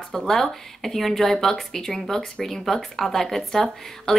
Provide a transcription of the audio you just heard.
Below if you enjoy books, featuring books, reading books, all that good stuff. I'll